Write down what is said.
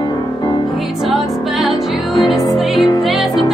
He talks about you in his sleep. There's nothing.